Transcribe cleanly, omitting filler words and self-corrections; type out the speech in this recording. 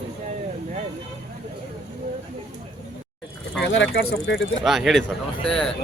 ಎಲ್ಲ records update ಇದ್ರೆ. ಹಾಂ, ಹೇಳಿ ಸರ್. ನಮಸ್ತೆ.